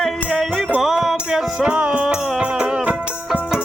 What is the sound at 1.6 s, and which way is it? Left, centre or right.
Music, right.